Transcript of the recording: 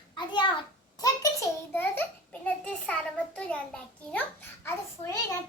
അത് ഞാൻ ഒറ്റയ്ക്ക് ചെയ്തത്. പിന്നെ ഇത്തിരി സർബത്തും ഞാൻ ഉണ്ടാക്കിയിരുന്നു. അത് ഫുൾ ഞാൻ.